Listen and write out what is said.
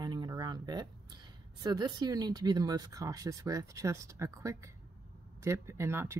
Panning it around a bit. So this you need to be the most cautious with, just a quick dip and not too